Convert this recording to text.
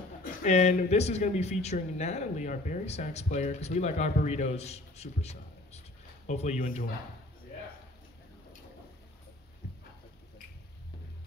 And this is going to be featuring Natalie, our bari sax player, because we like our burritos supersized. Hopefully you enjoy. Yeah.